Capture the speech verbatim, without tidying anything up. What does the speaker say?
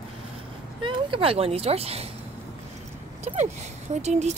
Yeah, we could probably go in these doors. Come on. We're doing these.